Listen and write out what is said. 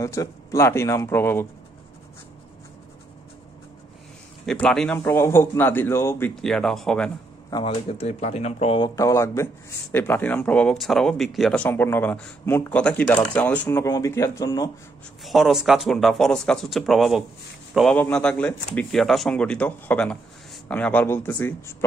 হচ্ছে প্লাটিনাম প্রভাবক। এই প্লাটিনাম প্রভাবক না দিলেও বিক্রিয়াটা হবে না। আমাদের ক্ষেত্রে এই প্লাটিনাম প্রভাবকটাও লাগবে। এই প্লাটিনাম প্রভাবক ছাড়াও বিক্রিয়াটা সম্পন্ন হবে না। মোট কথা কি দাঁড়াচ্ছে, আমাদের শূন্যক্রম বিক্রিয়ার জন্য ফরজ কাজ কোনটা? ফরজ কাজ হচ্ছে প্রভাবক। প্রভাবক না থাকলে বিক্রিয়াটা সংগঠিত হবে না। আমি আবার বলতেছি,